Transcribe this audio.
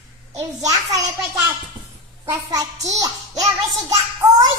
Eu já falei com a sua tia e ela vai chegar hoje.